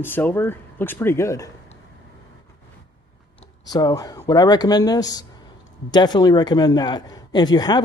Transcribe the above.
Silver. Looks pretty good. So would I recommend this? Definitely recommend that. And if you have